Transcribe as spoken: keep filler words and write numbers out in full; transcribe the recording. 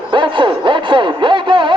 Right side, right side, right.